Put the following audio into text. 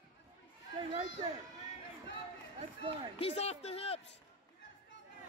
Stay right there. That's fine. He's off the hips.